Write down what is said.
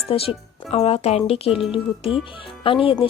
अशी आवळा कँडी केलेली होती आणि.